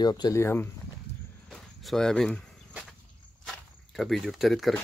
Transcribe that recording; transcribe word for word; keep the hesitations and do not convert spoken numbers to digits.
अब चलिए हम सोयाबीन का बीज उपचारित कर।